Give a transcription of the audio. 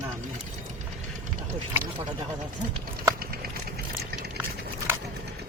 না, নেই। তারপর সামনে কটা দেখা যাচ্ছে।